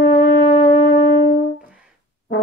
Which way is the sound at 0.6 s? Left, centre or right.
Left.